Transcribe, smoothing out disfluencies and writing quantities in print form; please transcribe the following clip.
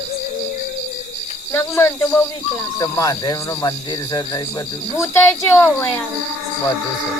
નક મને તો બહુ બીક લાગે. તો મહાદેવનું મંદિર છે ને એ બધું. ભૂતય ચેવો હોય આમ? બધું છે.